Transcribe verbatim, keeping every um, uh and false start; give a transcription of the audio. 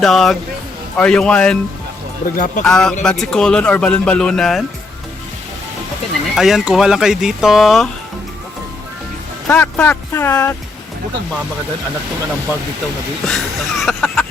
Dog or you want uh, batikolon or balon-balunan. Ayan, kuha lang kayo dito. Pack, pack, pack. Huwag kang mama ka dahil anak to na ng bag dito na.